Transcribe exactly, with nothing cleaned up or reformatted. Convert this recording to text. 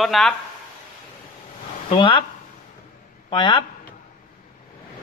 รถนะครับ สูงครับ ปล่อยครับ